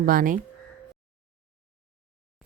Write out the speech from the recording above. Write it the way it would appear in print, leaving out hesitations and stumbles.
బాగానే.